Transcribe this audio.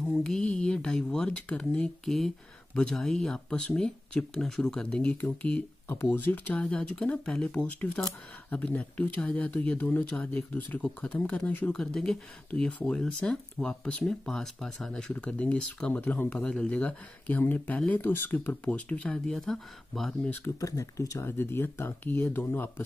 होंगी, ये डाइवर्ज करने के बजाय आपस में चिपकना शुरू कर देंगी, क्योंकि अपोजिट चार्ज आ चुका है ना, पहले पॉजिटिव था अभी नेगेटिव चार्ज आया, तो ये दोनों चार्ज एक दूसरे को ख़त्म करना शुरू कर देंगे, तो ये फॉइल्स हैं वो आपस में पास पास आना शुरू कर देंगे। इसका मतलब हमें पता चल जाएगा कि हमने पहले तो इसके ऊपर पॉजिटिव चार्ज दिया था, बाद में इसके ऊपर नेगेटिव चार्ज दिया, ताकि ये दोनों आपस।